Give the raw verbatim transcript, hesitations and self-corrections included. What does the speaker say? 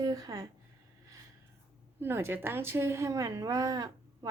ค่ะ หนูจะตั้งชื่อให้มันว่า